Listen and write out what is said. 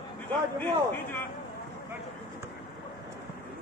Сзади, Вова!